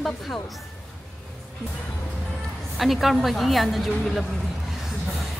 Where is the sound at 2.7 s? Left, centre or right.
Centre.